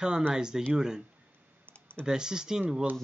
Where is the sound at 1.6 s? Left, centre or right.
Left.